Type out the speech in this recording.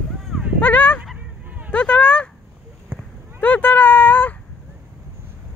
빨리 와! 똘똘아! 똘똘아!